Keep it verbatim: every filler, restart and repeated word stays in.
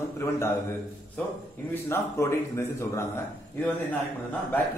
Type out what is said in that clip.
Prevent ஆகுது. So inhibition of protein synthesis சொல்றாங்க. இது வந்து என்ன ஆக்ட் பண்ணுதுன்னா பாக்டீரியா.